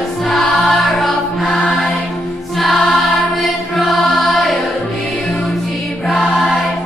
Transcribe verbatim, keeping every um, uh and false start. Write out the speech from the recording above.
Star of night, star with royal beauty bright.